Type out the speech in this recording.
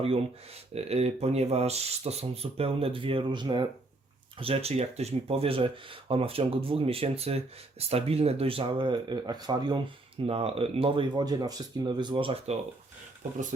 Ponieważ to są zupełnie dwie różne rzeczy. Jak ktoś mi powie, że on ma w ciągu 2 miesięcy stabilne, dojrzałe akwarium na nowej wodzie, na wszystkich nowych złożach, to po prostu.